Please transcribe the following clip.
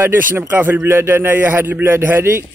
غاديش نبقى في البلاد انايا، هاد البلاد هادي.